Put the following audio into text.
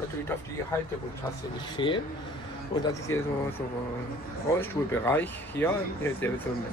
Natürlich darf die Halterung-Taste nicht fehlen. Und das ist hier so ein Rollstuhlbereich hier, der so ein